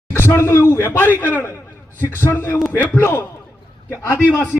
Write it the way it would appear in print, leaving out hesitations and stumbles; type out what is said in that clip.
શિક્ષણનું એવું વેપારીકરણ, શિક્ષણનો એવું વેપલો કે આદિવાસી.